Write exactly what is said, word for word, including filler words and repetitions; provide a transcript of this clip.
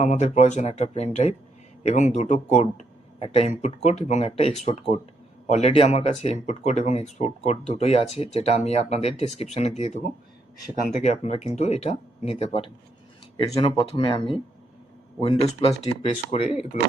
আমাদের প্রয়োজন একটা পেন ড্রাইভ এবং দুটো কোড, একটা ইনপুট কোড এবং একটা export code. Already আমার কাছে ইনপুট কোড এবং এক্সপোর্ট কোড দুটোই আছে, যেটা আমি আপনাদের ডেসক্রিপশানে দিয়ে দেবো, সেখান থেকে আপনারা কিন্তু এটা নিতে পারেন। এর জন্য প্রথমে আমি Windows plus D press করে এগুলো।